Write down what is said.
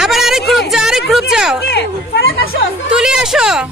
আবার আরেক গ্রুপ যাও, আরেক গ্রুপ যাও, তুলি আসো।